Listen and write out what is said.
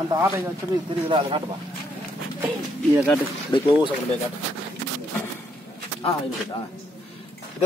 அந்த ஆட்டை வச்சு தெரியுதுல, அதை காட்டுப்பா. நீ காட்டு, அப்படியே க்ளோஸ் போய் காட்டு. இருக்கட்டா. இதை.